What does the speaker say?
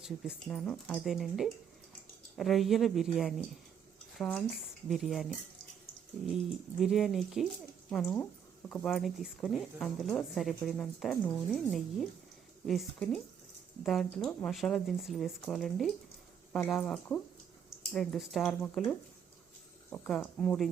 చూపిస్తున్నాను. అదేనండి రొయ్యల బిర్యానీ, ప్రాన్స్ బిర్యానీ. ఈ బిర్యానీకి మనం ఒక బాణీ తీసుకొని అందులో సరిపడినంత నూనె, నెయ్యి వేసుకుని దాంట్లో మసాలా దినుసులు వేసుకోవాలండి. పలావాకు, 2 స్టార్ మొగ్గలు, ఒక 3.